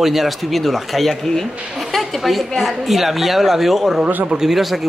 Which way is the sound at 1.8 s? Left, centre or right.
Centre.